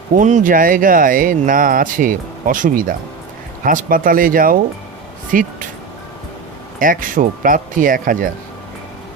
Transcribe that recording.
কোন জায়গায় না আছে অসুবিধা? হাসপাতালে যাও, সিট 100, প্রার্থী 1000।